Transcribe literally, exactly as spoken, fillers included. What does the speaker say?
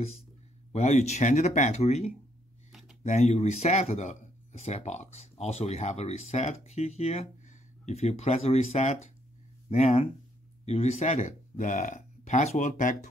Well, you change the battery, then you reset the set box. Also, you have a reset key here. If you press reset, then you reset it, the password back to.